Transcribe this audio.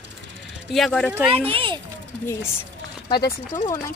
E agora eu tô indo... Isso. Mas tá escrito Luna.